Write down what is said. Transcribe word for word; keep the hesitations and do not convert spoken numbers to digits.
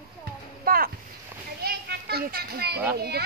Pak.